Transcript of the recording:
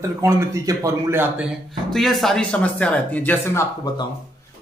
त्रिकोणमिति के फॉर्मूले आते हैं। तो ये सारी समस्या रहती है। जैसे मैं आपको बताऊं,